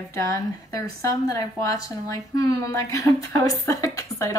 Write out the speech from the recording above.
I've done. There are some that I've watched and I'm like, I'm not gonna post that because I